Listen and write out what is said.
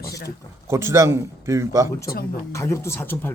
맛있겠다. 고추장 비빔밥. 가격도 4,800.